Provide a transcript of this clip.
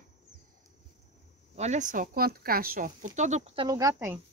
Olha só quanto cacho, ó. Por todo lugar tem.